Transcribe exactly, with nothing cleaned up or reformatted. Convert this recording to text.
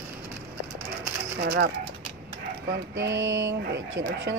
Sarap. Konting vetsin. Optional.